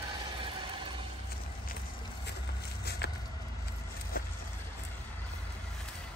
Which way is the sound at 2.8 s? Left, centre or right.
Left.